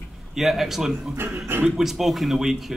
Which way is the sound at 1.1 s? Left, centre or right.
Right.